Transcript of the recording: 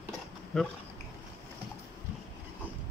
Yep.